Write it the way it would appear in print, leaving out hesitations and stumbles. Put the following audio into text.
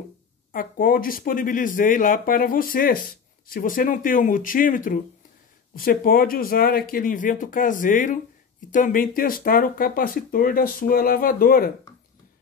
a qual disponibilizei lá para vocês. Se você não tem o multímetro, você pode usar aquele invento caseiro e também testar o capacitor da sua lavadora.